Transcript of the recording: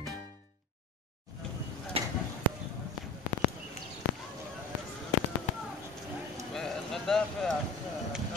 الغردقه.